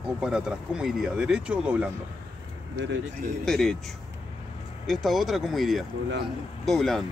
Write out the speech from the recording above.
O para atrás. ¿Cómo iría? ¿Derecho o doblando? Derecho. Derecho. Esta otra, ¿cómo iría? Doblando. Doblando.